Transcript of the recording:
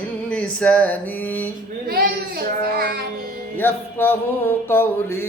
লিসানি ইয়াফকাহু কওলি।